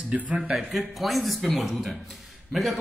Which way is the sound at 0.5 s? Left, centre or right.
Centre.